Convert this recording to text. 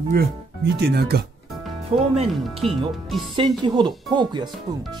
うわ、見て中。表面の菌を1センチほどフォークやスプーンを